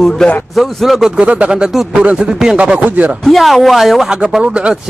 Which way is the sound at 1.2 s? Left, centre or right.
Right.